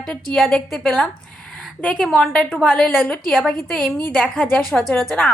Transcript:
একটা টিয়া দেখতে পেলাম, দেখে মনটা একটু ভালোই লাগলো। টিয়া পাখি তো এমনি দেখা যায় সচরাচর।